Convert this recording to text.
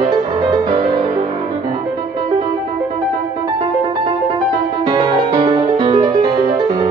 (no speech)